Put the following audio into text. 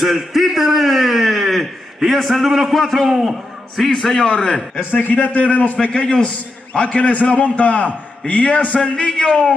El títere. Y es el número 4. Sí, señor. Este jinete de los pequeños ángeles de la monta. Y es el niño.